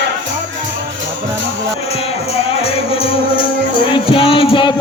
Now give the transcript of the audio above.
کوئی چاں۔